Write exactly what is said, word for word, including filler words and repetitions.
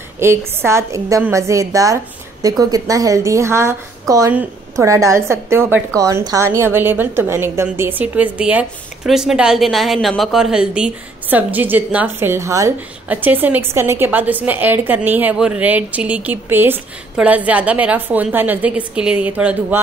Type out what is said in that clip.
एक साथ, एकदम मज़ेदार। देखो कितना हेल्दी है। हाँ, कॉर्न थोड़ा डाल सकते हो, बट कॉर्न था नहीं अवेलेबल, तो मैंने एकदम देसी ट्विस्ट दिया है। फिर उसमें डाल देना है नमक और हल्दी सब्जी जितना फ़िलहाल। अच्छे से मिक्स करने के बाद उसमें ऐड करनी है वो रेड चिली की पेस्ट। थोड़ा ज़्यादा मेरा फ़ोन था नज़दीक, इसके लिए ये थोड़ा धुआं।